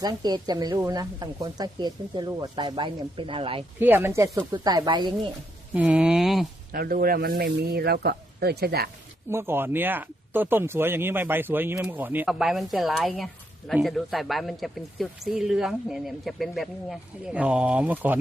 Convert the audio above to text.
สังเกตจะไม่รู้นะต้องคนสังเกตถึงจะรู้ว่าใต้ใบเนี่ยมันเป็นอะไรเพี้ยมันจะสุกอยู่ใต้ใบอย่างนี้ อืม เราดูแล้วมันไม่มีเราก็เออใช่ได้ เมื่อก่อนเนี้ยต้นสวยอย่างนี้ไหมใบสวยอย่างนี้ไหมเมื่อก่อนเนี่ย ใบมันจะลายไงเราจะดูใต้ใบมันจะเป็นจุดสีเหลืองเนี่ยมันจะเป็นแบบนี้ไงเรียก อ๋อเมื่อก่อน